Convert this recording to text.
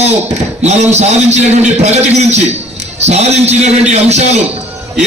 మనం సాధించినటువంటి ప్రగతి గురించి, సాధించినటువంటి అంశాలు.